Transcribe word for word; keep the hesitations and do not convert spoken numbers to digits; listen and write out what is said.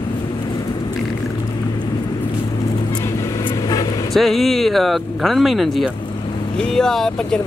چئي هي گهڻن مهينن جي آهي؟ هي آهي پنجن.